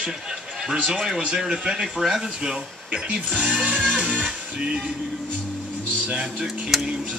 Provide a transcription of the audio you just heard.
Brazoria was there defending for Evansville. Santa came to